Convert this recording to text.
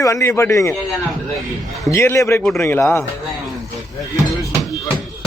வண்டி நிப்பாட்டுவீங்க, கியர்லேயே பிரேக் போட்டுருவீங்களா?